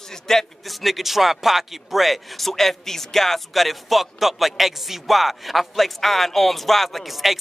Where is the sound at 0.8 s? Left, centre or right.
Centre.